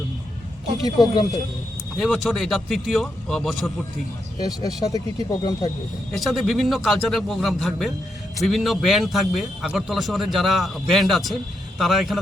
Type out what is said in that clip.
কি কি প্রোগ্রাম থাকবে? এবছর এটা তৃতীয় বছর পূর্তি। এর সাথে কি কি প্রোগ্রাম থাকবে? এর সাথে বিভিন্ন কালচারাল প্রোগ্রাম থাকবে, বিভিন্ন ব্যান্ড থাকবে। আগরতলা শহরে যারা ব্যান্ড আছেন তারা এখানে।